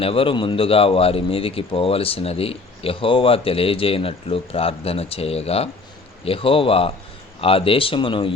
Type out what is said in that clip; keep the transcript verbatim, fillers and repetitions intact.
ముందుగా వారి మీదికి పోవలసినది యెహోవా తెలియజేయునట్లు ప్రార్థన చేయగా, యెహోవా ఆ దేశమును.